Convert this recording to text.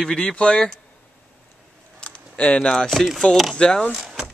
DVD player, and seat folds down.